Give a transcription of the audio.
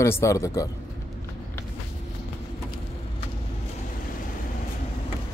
Start the car.